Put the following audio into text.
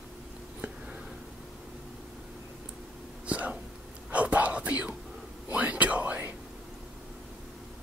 So, hope all of you will enjoy.